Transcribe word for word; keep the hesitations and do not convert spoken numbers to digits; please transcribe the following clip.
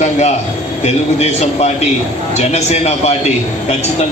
ఖచ్చితంగా Telugu Desam party, Janasena party ఖచ్చితంగా.